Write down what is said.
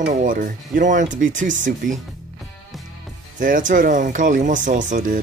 Of water. You don't want it to be too soupy. So that's what Calimoso also did.